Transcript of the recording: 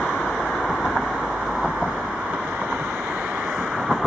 (no speech)